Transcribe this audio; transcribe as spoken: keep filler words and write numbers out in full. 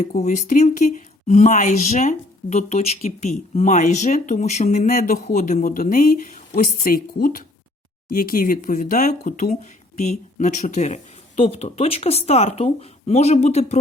Годинникової стрілки майже до точки P. Майже, тому що ми не доходимо до неї ось цей кут, який відповідає куту пі на чотири. Тобто точка старту може бути.